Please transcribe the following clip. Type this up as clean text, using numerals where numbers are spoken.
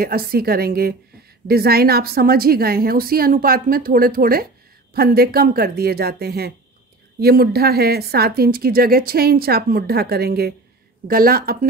80 करेंगे। डिज़ाइन आप समझ ही गए हैं, उसी अनुपात में थोड़े थोड़े फंदे कम कर दिए जाते हैं। ये मुड्ढा है, 7 इंच की जगह 6 इंच आप मुड्ढा करेंगे। गला अपने